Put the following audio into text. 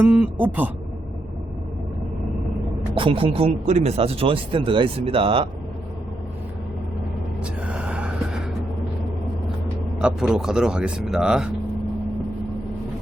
우퍼 쿵쿵쿵 끓이면서 아주 좋은 시스템 들어가 있습니다. 자, 앞으로 가도록 하겠습니다.